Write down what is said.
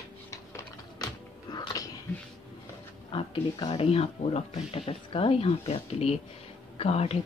Okay, आपके लिए card है यहाँ four of pentacles का। यहाँ पे आपके लिए कार्ड है।